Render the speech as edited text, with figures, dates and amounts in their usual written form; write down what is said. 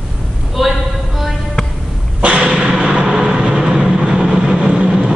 Oi. Oi.